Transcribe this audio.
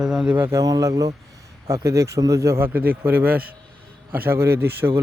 দিবা কেমন লাগলো প্রাকৃতিক সৌন্দর্য, প্রাকৃতিক পরিবেশ। আশা করি দৃশ্যগুলো।